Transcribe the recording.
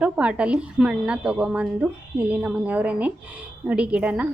ಪಾಟಲ್ಲಿ ಮಣ್ಣನ್ನ ತೊಗೊಂಬಂದು ಇಲ್ಲಿ ನಮ್ಮ ಮನೆಯವರೇ ನೋಡಿ ಗಿಡನ.